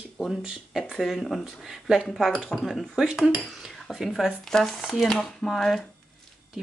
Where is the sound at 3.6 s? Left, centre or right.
Centre.